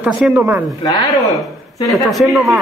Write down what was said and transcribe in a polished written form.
Está haciendo mal. Claro. Se le está haciendo mal.